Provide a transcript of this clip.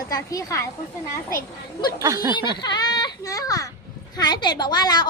จากที่ขายโฆษณาเสร็จเมื่อกี้นะคะ นี่ค่ะ ขายเสร็จบอกว่าลา